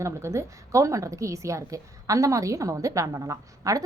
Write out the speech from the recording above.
நம்மளுக்கு வந்து கவுண்ட் பண்ணுறதுக்கு ஈஸியாக இருக்குது. அந்த மாதிரியும் நம்ம வந்து பிளான் பண்ணலாம். அடுத்து.